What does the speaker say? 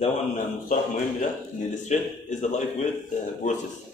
ده مصطلح مهم ده، ان ال thread is lightweight process.